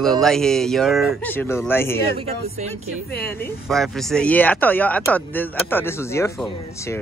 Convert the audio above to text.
Little lighthead, you heard? She a little lighthead. Yeah, we got the same case. 5%. Yeah, I thought this was your phone. Cheers.